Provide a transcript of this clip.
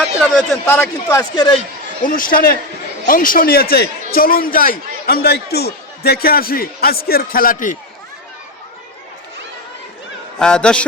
রয়েছেন তারা কিন্তু আজকের এই অনুষ্ঠানে অংশ নিয়েছে। চলুন যাই, আমরা একটু দেখে আসি আজকের খেলাটি। দর্শক।